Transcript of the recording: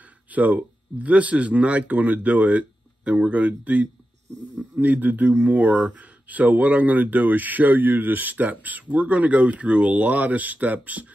So this is not going to do it, and we're going to need to do more. So what I'm going to do is show you the steps. We're going to go through a lot of steps.